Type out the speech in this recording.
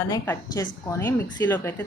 Cut చేసుకొని మిక్సీలోకి అయితే.